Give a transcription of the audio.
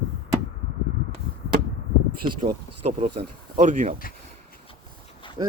Wszystko 100% oryginał.